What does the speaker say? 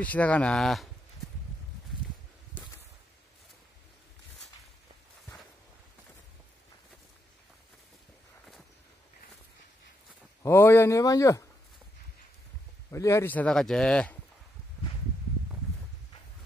시작하나. 어야, 네 만요. 원리 하리 사다가제.